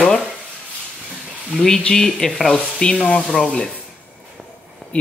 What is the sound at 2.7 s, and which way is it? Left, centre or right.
Speech, centre.